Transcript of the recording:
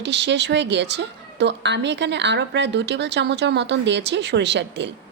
শেষ হয়ে গিয়েছে, তো আমি এখানে আরও প্রায় 2 টেবিল চামচের মতন দিয়েছি সরিষার তেল।